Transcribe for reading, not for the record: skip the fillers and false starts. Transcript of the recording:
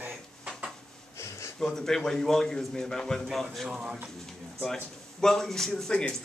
Well, the bit where you argue with me about where the marks They all argue with me. Right. Well, you see, the thing is,